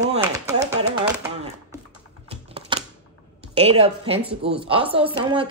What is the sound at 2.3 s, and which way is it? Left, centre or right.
Typing, centre.